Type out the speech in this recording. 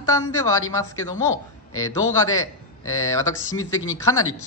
単ではありますけども、動画で、私清水的にかなり。